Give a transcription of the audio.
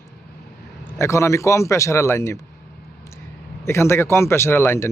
এখন আমি কম প্রেশারের লাইন নিব, এখান থেকে কম প্রেশারের লাইনটা।